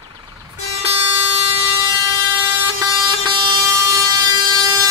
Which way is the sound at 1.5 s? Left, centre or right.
Centre.